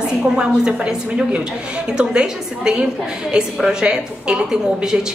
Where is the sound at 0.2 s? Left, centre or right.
Centre.